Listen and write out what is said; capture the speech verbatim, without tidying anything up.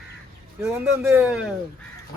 இது வந்து வந்து.